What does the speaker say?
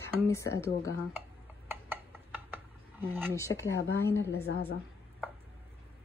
متحمسة أدوقها، يعني شكلها باينة اللذاذة.